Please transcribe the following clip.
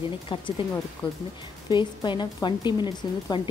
ఖచ్చితంగా వర్క్ అవుతుంది. ఫేస్ పైన 20 మినిట్స్ ఉంది. 20.